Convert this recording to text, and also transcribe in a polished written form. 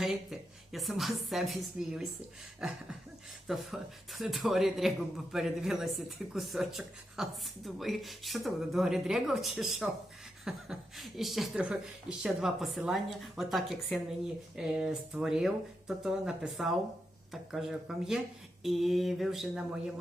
Знаєте, я сама з себе сміюся. То не догори дригом, бо передивилася той кусочок, а думаю, що то воно догори дригом чи що? І ще два посилання, отак як син мені створив, то написав, так каже, як вам є. І ви вже на моєму.